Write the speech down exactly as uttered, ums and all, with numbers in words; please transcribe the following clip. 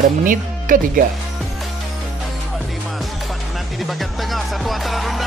Pada menit ketiga. Dimas sempat menanti di bahagian tengah, satu antara rendah.